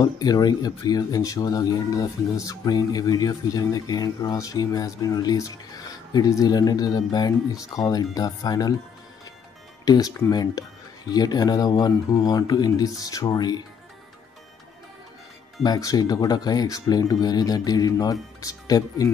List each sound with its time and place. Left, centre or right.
0.0 s speech: centre
9.8 s speech: centre
15.6 s speech: centre